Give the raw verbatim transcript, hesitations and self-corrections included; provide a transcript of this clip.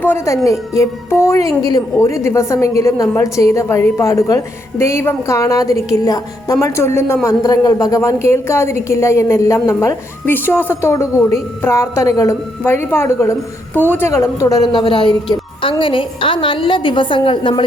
അതുപോലെ തന്നെ എപ്പോഴെങ്കിലും ഒരു ദിവസമെങ്കിലും നമ്മൾ ചെയ്ത വഴിപാടുകൾ ദൈവം കാണാതിരിക്കില്ല, നമ്മൾ ചൊല്ലുന്ന മന്ത്രങ്ങൾ ഭഗവാൻ കേൾക്കാതിരിക്കില്ല എന്നെല്ലാം നമ്മൾ വിശ്വാസത്തോടുകൂടി പ്രാർത്ഥനകളും വഴിപാടുകളും പൂജകളും തുടരുന്നവരായിരിക്കും. അങ്ങനെ ആ നല്ല ദിവസങ്ങൾ നമ്മൾ.